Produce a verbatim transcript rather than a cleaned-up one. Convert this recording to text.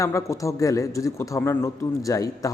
আমরা কোথাও গেলে, যদি কোথাও আমরা নতুন যাই, তাহলে।